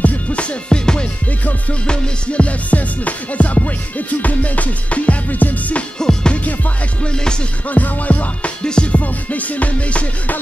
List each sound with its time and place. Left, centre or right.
0.0 s music: left
5.9 s music: centre
7.7 s music: left
8.6 s music: centre
9.0 s music: left